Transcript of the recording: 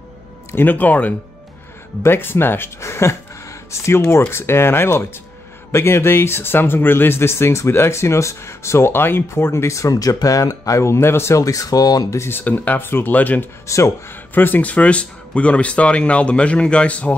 In a garden, back smashed, still works, and I love it. Back in the days, Samsung released these things with Exynos, so I imported this from Japan. I will never sell this phone. This is an absolute legend. So, first things first, we're gonna be starting now the measurement, guys. So